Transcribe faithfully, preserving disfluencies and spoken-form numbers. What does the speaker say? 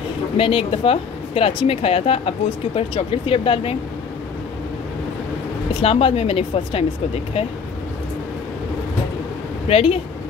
मैंने एक दफ़ा कराची में खाया था। अब वो उसके ऊपर चॉकलेट सिरप डाल रहे हैं। इस्लामाबाद में मैंने फ़र्स्ट टाइम इसको देखा है। रेडी है।